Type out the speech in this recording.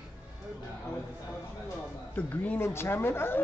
The green enchantment? I